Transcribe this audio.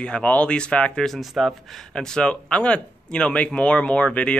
You have all these factors and stuff. And so I'm going to, make more and more videos.